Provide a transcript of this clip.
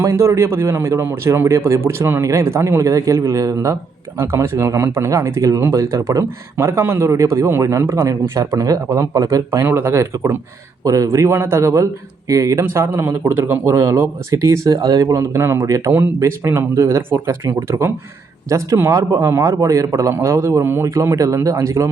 நம்ம இந்த ஒரு வீடியோ பதிவை நம்ம இதோட முடிச்சுக்கிறோம். வீடியோ பதிவு பிடிச்சிருக்கோம்னு நினைக்கிறேன். இதை தாண்டி உங்களுக்கு ஏதாவது கேள்விகள் இருந்தால் கமெண்ட் செக்ஷனில் கமெண்ட் பண்ணுங்கள். அனைத்து கேள்விகளுக்கும் பதில் தரப்படும். மறக்காமல் இந்த ஒரு வீடியோ பதிவை உங்களுடைய நண்பர்கள் அனைவருக்கும் ஷேர் பண்ணுங்கள். அப்போ தான் பல பேர் பயனுள்ளதாக இருக்கக்கூடும். ஒரு விரிவான தகவல் இடம் சார்ந்து நம்ம வந்து கொடுத்துருக்கோம். ஒரு சிட்டிஸ், அதே போல் வந்து பார்த்திங்கன்னா நம்மளுடைய டவுன் பேஸ் பண்ணி நம்ம வந்து வெதர் ஃபோர்காஸ்டிங் கொடுத்துருக்கோம். ஜஸ்ட்டு மாறுபாடு ஏற்படலாம். அதாவது ஒரு 3 கிலோமீட்டர்லேருந்து 5 கிலோமீட்டர்.